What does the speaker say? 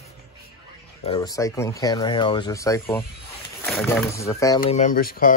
Got a recycling can right here, always recycle. Again, this is a family member's car.